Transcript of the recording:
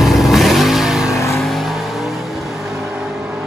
(no speech)